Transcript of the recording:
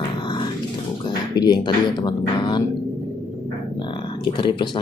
Nah, kita buka video yang tadi ya teman-teman. Nah, kita refresh.